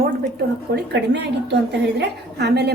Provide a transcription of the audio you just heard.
ನೋಡಿಬಿಟ್ಟು ಹಾಕ್ಕೊಳ್ಳಿ. ಕಡಿಮೆ ಆಗಿತ್ತು ಅಂತ ಹೇಳಿದರೆ ಆಮೇಲೆ.